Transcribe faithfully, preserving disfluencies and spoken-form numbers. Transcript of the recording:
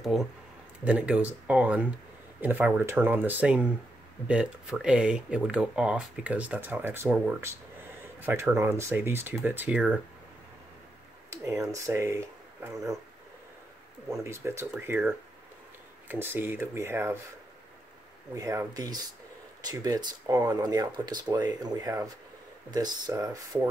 Then it goes on, and if I were to turn on the same bit for A, it would go off because that's how X O R works. If I turn on, say, these two bits here, and say, I don't know, one of these bits over here, you can see that we have we have these two bits on on the output display, and we have this uh, four.